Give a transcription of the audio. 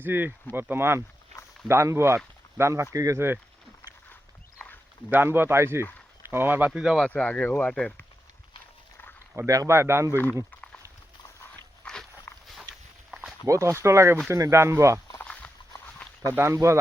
বর্তমান ধান বুয়াত, ধান ফাঁকি গেছে, ধান বুয়াত আইছি। ও আমার বাতি যাও আছে আগে, ও আটের ও দেখবা ধান বইমু। বহুত কষ্ট লাগে, বুঝছেন নি, ধান বোয়া। তা ধান বোয়া।